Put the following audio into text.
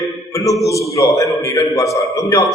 မလွတ်ဘူးဆိုပြီးတော့အဲ့လိုနေတဲ့လူကဆိုလွတ်မြောက်။